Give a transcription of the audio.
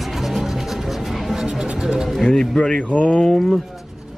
Anybody home?